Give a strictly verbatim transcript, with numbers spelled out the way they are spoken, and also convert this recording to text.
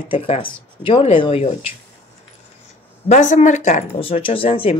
Este caso, yo le doy ocho. Vas a marcar los ocho centímetros.